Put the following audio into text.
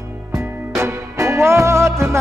What?